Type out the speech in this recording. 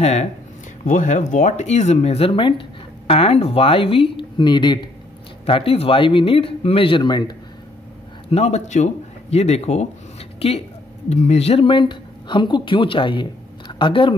है वो है what is measurement and why we need it, that is why we need measurement. Now बच्चों ये देखो कि मेजरमेंट हमको क्यों चाहिए। अगर